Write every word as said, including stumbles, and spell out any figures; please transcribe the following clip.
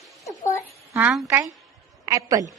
हा, काय? ॲपल.